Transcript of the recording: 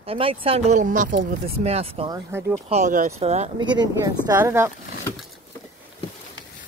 I might sound a little muffled with this mask on. I do apologize for that. Let me get in here and start it up.